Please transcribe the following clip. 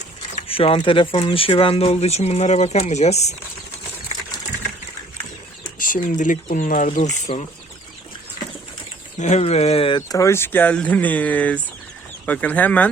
Şu an telefonun ışığı bende olduğu için bunlara bakamayacağız. Şimdilik bunlar dursun. Evet, hoş geldiniz. Bakın hemen.